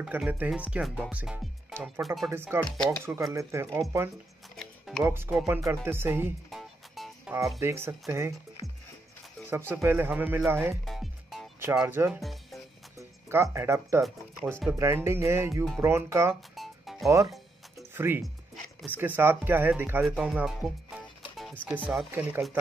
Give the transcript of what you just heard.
कर लेते हैं इसकी अनबॉक्सिंग। तो हम फटाफट इसका बॉक्स को कर लेते हैं ओपन। बॉक्स को ओपन करते से ही आप देख सकते हैं सबसे पहले हमें मिला है चार्जर का एडाप्टर और इस पर ब्रांडिंग है यूब्रॉन का और फ्री। इसके साथ क्या है दिखा देता हूँ मैं आपको, इसके साथ क्या निकलता।